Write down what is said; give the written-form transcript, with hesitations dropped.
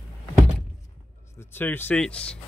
The two seats.